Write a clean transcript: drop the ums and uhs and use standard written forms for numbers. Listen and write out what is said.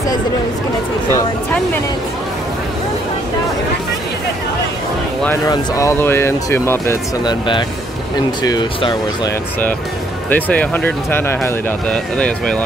Says that it was going to take an hour and 10 minutes. The line runs all the way into Muppets and then back into Star Wars Land. So they say 110. I highly doubt that. I think it's way longer.